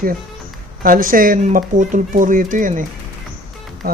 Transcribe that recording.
Halos eh, maputol po rito yan eh.